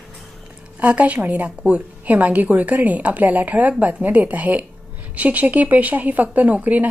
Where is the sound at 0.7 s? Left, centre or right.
Right.